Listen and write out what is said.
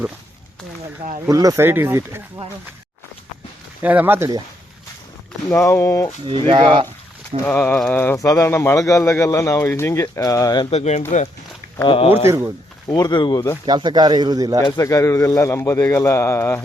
Full site visit. ಮಾತಾಡಿ. ನಾವು ಈಗ ಸಾಧಾರಣ ಮಳೆಗಾಲದಾಗೆಲ್ಲ ನಾವು ಹಿಂಗೆ ಎಂತ ಅಂದ್ರೆ ಊರು ತಿರ್ಗೋದು. ಊರ್ ತಿರುಗುವುದು. ಕೆಲಸ ಕಾರ್ಯ ಇರುವುದಿಲ್ಲ. ಕೆಲಸ ಕಾರ್ಯ ಇರುವುದಿಲ್ಲ ನಂಬದಿಗೆಲ್ಲ.